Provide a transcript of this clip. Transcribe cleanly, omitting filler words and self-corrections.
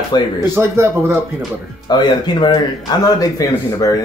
Flavors. It's like that, but without peanut butter. Oh yeah, the peanut butter. I'm not a big fan of peanut butter.